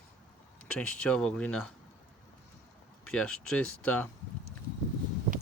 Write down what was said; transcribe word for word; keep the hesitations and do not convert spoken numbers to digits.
Częściowo glina piaszczysta.